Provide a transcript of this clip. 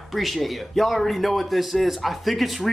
Appreciate you. Y'all already know what this is. I think it's